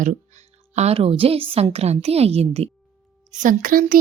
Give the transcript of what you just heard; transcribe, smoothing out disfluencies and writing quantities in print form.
ఆ రోజే సంక్రాంతి అయ్యింది. సంక్రాంతి.